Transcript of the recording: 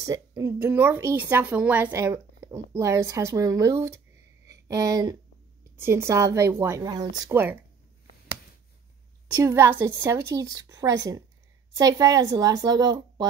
The north, east, south, and west letters has been removed, and it's inside of a white round square. 2017 present. Same thing as the last logo, but